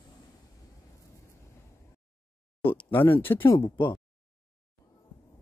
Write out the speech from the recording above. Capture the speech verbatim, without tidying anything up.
나는 채팅을 못 봐.